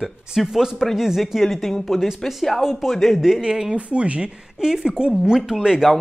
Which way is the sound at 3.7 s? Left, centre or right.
Right.